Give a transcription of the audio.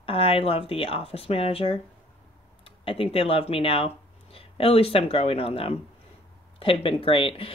I love the office manager. I think they love me now. At least I'm growing on them. They've been great.